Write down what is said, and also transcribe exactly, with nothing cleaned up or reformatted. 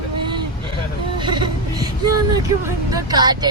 ഞാൻ നോക്കിയപ്പോ എന്തോ കാറ്റ്.